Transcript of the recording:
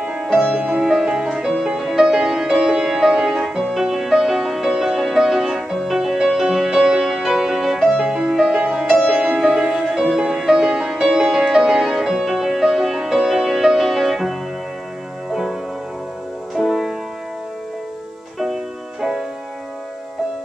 (no speech)